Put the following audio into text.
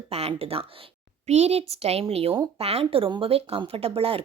Pant தான். Periods டைம்லேயும் pant ரொம்பவே கம்ஃபர்டபுளாக.